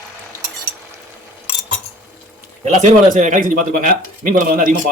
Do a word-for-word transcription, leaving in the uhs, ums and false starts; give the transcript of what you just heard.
எல்லாம் சேர்வாடை கறி செஞ்சு பார்த்துருப்பாங்க. மீன் குழம்பு வந்து அதிகமாக.